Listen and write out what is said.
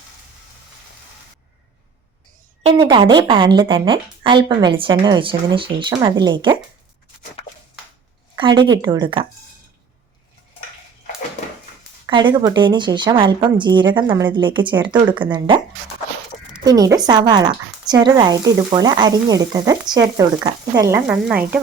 എന്നിട്ട് അതേ പാനിൽ തന്നെ അല്പം വെളിച്ചെണ്ണ ഒഴിച്ചതിന് ശേഷം അതിലേക്ക് കടുകിട്ട് കൊടുക്കാം. കടുക് പൊട്ടിയതിന് ശേഷം അല്പം ജീരകം നമ്മളിതിലേക്ക് ചേർത്ത് കൊടുക്കുന്നുണ്ട്. പിന്നീട് സവാള ചെറുതായിട്ട് ഇതുപോലെ അരിഞ്ഞെടുത്തത് ചേർത്ത് കൊടുക്കുക. ഇതെല്ലാം നന്നായിട്ട്